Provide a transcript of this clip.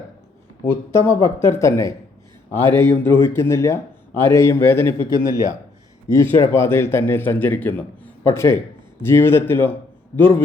ഉത്തമ ഭക്തർ തന്നെ. ആരെയും ദ്രോഹിക്കുന്നില്ല, ആരെയും വേദനിപ്പിക്കുന്നില്ല, ഈശ്വരപാതയിൽ തന്നെ സഞ്ചരിക്കുന്നു. പക്ഷേ ജീവിതത്തിലോ?